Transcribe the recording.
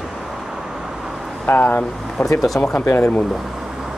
Ah, por cierto, somos campeones del mundo.